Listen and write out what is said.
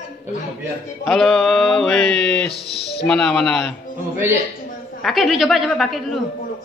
Halo, wis mana mana. Pakai dulu, coba coba pakai dulu.